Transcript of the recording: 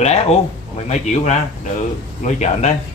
Đấy, ô, mấy mấy triệu ra, được lôi chọn đấy.